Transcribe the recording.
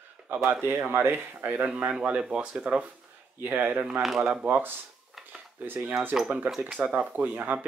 अब आते हैं हमारे आयरन मैन वाले बॉक्स की तरफ। यह है आयरन मैन वाला बॉक्स। तो इसे यहाँ से ओपन करते के साथ आपको यहाँ पे।